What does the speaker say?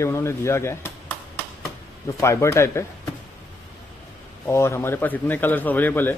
उन्होंने दिया गया है जो फाइबर टाइप है और हमारे पास इतने कलर्स अवेलेबल है।